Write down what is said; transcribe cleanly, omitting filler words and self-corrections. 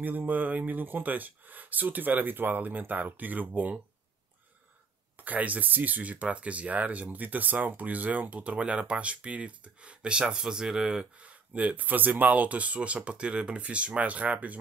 Em mil e um contextos. Se eu estiver habituado a alimentar o tigre bom, porque há exercícios e práticas diárias, a meditação, por exemplo, trabalhar a paz de espírito, deixar de fazer mal a outras pessoas só para ter benefícios mais rápidos.